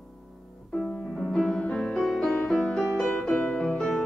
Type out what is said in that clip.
(no speech)